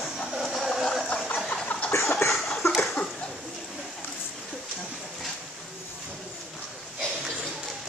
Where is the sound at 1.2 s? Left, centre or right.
Left.